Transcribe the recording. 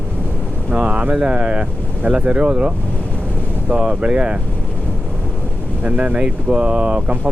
ಆಮೇಲೆ ಎಲ್ಲ ಸರಿ ಹೋದರು. ಸೊ ಬೆಳಗ್ಗೆ ನಿನ್ನೆ ನೈಟ್ ಕನ್ಫರ್ಮ್.